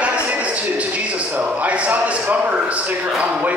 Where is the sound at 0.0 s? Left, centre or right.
Right.